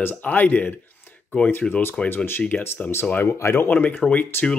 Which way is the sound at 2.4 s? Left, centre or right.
Left.